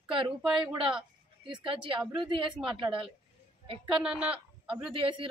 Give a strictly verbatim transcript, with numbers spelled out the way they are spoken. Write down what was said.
ఒక్క రూపాయి కూడా తీసుకొచ్చి అభివృద్ధి చేసి మాట్లాడాలి. ఎక్కడన్నా అభివృద్ధి చేసి.